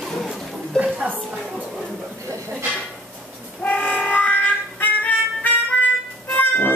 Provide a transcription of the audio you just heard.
(no speech)